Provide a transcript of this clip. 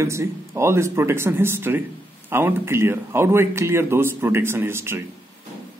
You can see all this protection history. I want to clear. How do I clear those protection history?